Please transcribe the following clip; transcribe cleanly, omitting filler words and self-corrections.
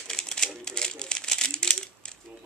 Can you pronounce that?